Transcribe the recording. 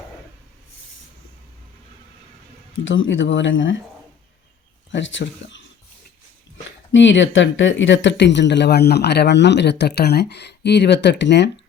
ഇതും ഇതുപോലെ ഇങ്ങനെ വരച്ചു കൊടുക്കുക. ഇനി 28 ഇഞ്ചുണ്ടല്ലോ വണ്ണം, അരവണ്ണം 28ആണ്. ഈ 28-നെ